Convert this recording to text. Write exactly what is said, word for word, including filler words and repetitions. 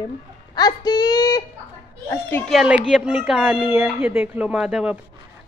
अस्टी अस्टी की अलग ही अपनी कहानी है। ये देख लो माधव अब।